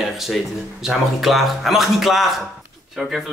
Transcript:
Gezeten. Dus hij mag niet klagen. Hij mag niet klagen. Zal ik even